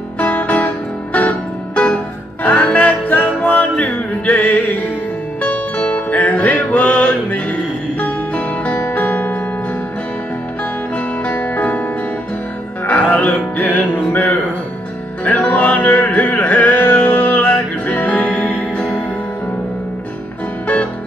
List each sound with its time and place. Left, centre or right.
0.2 s music: left
2.4 s music: left
11.2 s music: left
12.8 s music: left
20.6 s music: left